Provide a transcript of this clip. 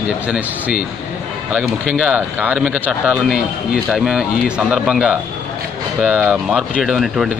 చెప్పేసి, అలాగే ముఖ్యంగా కార్మిక చట్టాలని ఈ సందర్భంగా మార్పు చేయడం అనేటువంటిది.